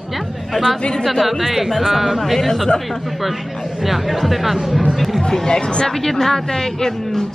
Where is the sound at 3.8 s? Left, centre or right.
Centre.